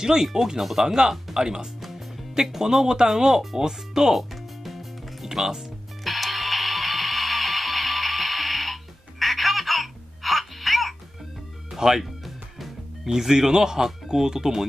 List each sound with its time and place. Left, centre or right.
0.0 s speech: centre
1.8 s music: centre
2.3 s speech: centre
4.1 s music: centre
5.3 s speech: centre
6.0 s music: centre
11.7 s music: centre
13.0 s speech: centre